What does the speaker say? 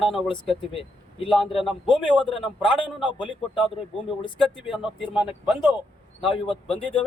ಉಳಿಸ್ಕೊತೀವಿ, ಇಲ್ಲ ಅಂದ್ರೆ ನಮ್ಮ ಭೂಮಿ ಹೋದ್ರೆ ನಮ್ಮ ಪ್ರಾಣನೂ ನಾವು ಬಲಿ ಕೊಟ್ಟಾದ್ರೂ ಈ ಭೂಮಿ ಉಳಿಸ್ಕೊತೀವಿ ಅನ್ನೋ ತೀರ್ಮಾನಕ್ಕೆ ಬಂದು ನಾವು ಇವತ್ತು ಬಂದಿದ್ದೇವೆ.